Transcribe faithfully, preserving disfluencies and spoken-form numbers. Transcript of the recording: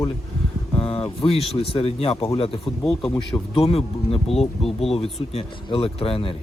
Е, Вийшли серед дня погуляти в футбол, тому що в домі не було, було відсутня електроенергія.